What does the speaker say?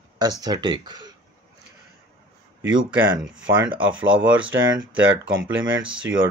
Aesthetic. You can find a flower stand that complements your